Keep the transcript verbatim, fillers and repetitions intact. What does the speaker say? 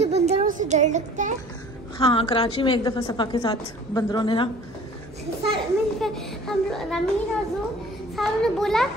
बंदरों से डर लगता है। हाँ, कराची में एक दफ़ा सफ़ा के साथ बंदरों ने ना हम रमीन और सारों ने बोला।